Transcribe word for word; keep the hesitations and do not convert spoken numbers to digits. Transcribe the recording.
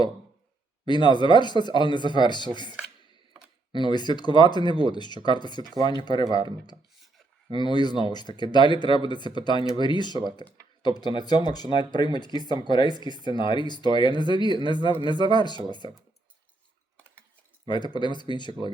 Війна завершилась, але не завершилась. Ну і святкувати не буде, що карта святкування перевернута. Ну і знову ж таки, далі треба буде це питання вирішувати. Тобто на цьому, якщо навіть приймуть якийсь там корейський сценарій, історія не, заві... не, за... не завершилася. Давайте подивимося по іншій колоді.